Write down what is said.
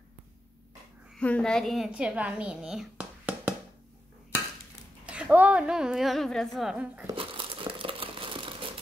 Dar e ceva mini. Oh, nu, eu nu vreau să o arunc.